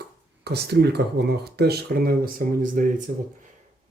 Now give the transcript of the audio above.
кастрюльках воно теж хранилося, мені здається. От.